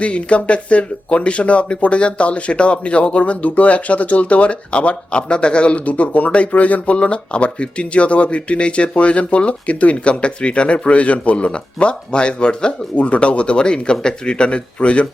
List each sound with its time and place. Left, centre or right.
0.0 s speech: left